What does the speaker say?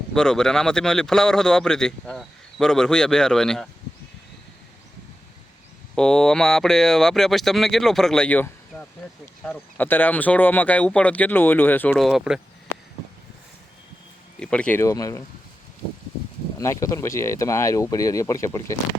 બરોબર. અને આમાં તમે ઓલી ફ્લાવર હતો વાપરી હતી? હા. બરોબર, હુયા બેહારવાની. તો આમાં આપણે વાપર્યા પછી તમને કેટલો ફરક લાગ્યો? હા, ફેર છે, સારું. અત્યારે આમ છોડવામાં કાંઈ ઉપાડો તો કેટલું ઓલું છે છોડો આપણે? એ પડખે રહ્યો, હમણાં નાખ્યો હતો ને પછી તમે આ રહ્યો ઉપર, એ પડખે પડખે.